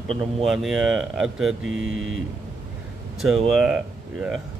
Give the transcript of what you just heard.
Penemuannya ada di Jawa ya.